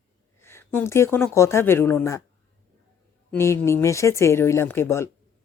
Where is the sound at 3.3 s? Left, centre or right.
Centre.